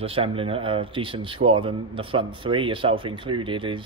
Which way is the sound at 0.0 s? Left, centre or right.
Right.